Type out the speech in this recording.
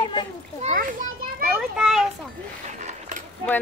¿Te gusta esa? Bueno.